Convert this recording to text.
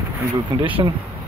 In good condition.